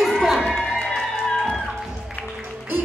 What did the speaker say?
Y